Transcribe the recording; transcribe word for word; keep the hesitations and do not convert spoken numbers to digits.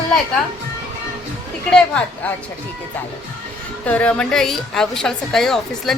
आहे का तिकडे भात? अच्छा, ठीक आहे, चालेल. तर मंडळी, विशाल सकाळी ऑफिसला.